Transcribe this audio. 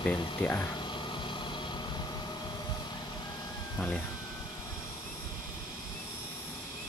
PLTA Malea.